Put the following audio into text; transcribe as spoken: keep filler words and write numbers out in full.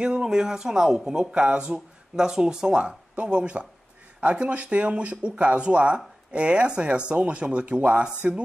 No meio reacional, como é o caso da solução A. Então vamos lá. Aqui nós temos o caso A, é essa reação, nós temos aqui o ácido.